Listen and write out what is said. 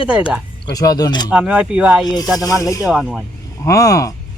તા. કશો વાંધો નહીં. અમે અહીં પીવા આવીએ ત્યાં તમારે લઈ જવાનું હોય. હા.